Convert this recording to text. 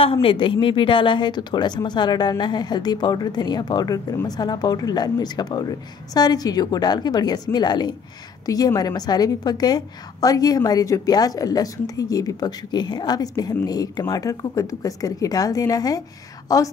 हमने दही में भी डाला है तो थोड़ा सा मसाला डालना है। हल्दी पाउडर, धनिया पाउडर, गरम मसाला पाउडर, लाल मिर्च का पाउडर, सारी चीज़ों को डाल के बढ़िया से मिला लें। तो ये हमारे मसाले भी पक गए और ये हमारे जो प्याज और लहसुन थे ये भी पक चुके हैं। अब इसमें हमने एक टमाटर को कद्दूकस करके डाल देना है और।